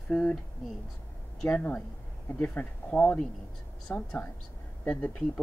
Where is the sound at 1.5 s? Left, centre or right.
Left.